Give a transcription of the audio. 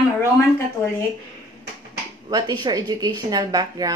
I'm a Roman Catholic. What is your educational background?